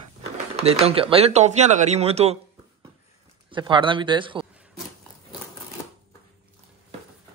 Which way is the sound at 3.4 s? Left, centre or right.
Centre.